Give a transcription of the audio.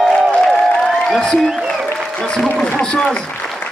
Merci. Merci beaucoup Françoise.